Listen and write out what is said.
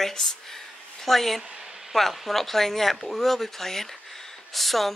Playing, well, we're not playing yet, but we will be playing some.